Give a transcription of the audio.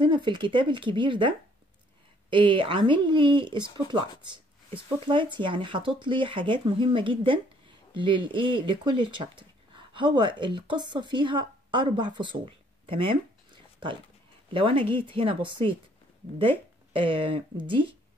هنا في الكتاب الكبير ده عامل لي spotlight. spotlight يعني حاطط لي حاجات مهمة جدا للايه؟ لكل ال chapter. هو القصة فيها أربع فصول، تمام؟ طيب، لو أنا جيت هنا بصيت ده دي.